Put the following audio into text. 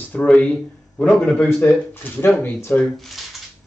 3. We're not going to boost it because we don't need to.